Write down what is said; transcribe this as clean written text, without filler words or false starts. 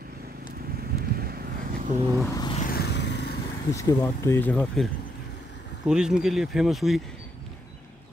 तो इसके बाद तो ये जगह फिर टूरिज़्म के लिए फेमस हुई।